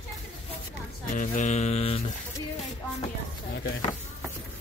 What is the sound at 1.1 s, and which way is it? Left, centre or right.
Music, left.